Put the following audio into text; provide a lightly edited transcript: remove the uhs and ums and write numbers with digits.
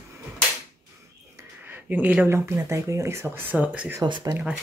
Yung ilaw lang pinatay ko, yung exhaust fan kasi.